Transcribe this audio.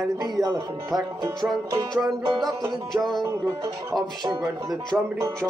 The elephant packed her trunk and trundled up to the jungle. Off she went with the trumpety.